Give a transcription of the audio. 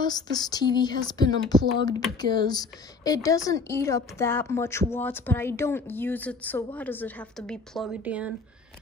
This TV has been unplugged because it doesn't eat up that much watts, but I don't use it, so why does it have to be plugged in?